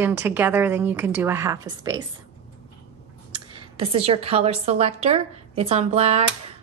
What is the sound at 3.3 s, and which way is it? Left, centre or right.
A woman's voice, centre.